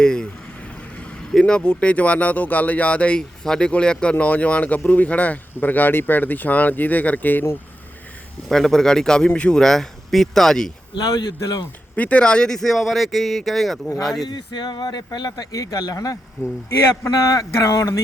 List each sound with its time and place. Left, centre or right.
0.0 s vehicle: centre
1.3 s speech: centre
3.4 s a man's voice: centre; by 7.4 s left
8.4 s a man's voice: centre
11.0 s speech: left
11.9 s speech: left; by 14.3 s centre
15.4 s speech: left
17.1 s speech: left